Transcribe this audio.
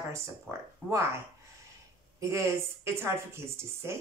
our support. Why? Because it's hard for kids to say.